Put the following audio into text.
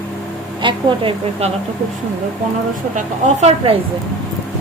Aqua টাইপের কালারটা খুব সুন্দর, 1500 টাকা অফার প্রাইসে।